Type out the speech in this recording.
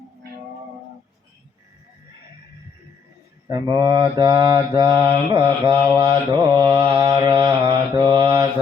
Namo tassa bhagavato arahato